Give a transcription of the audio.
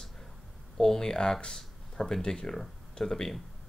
only acts perpendicular to the beam.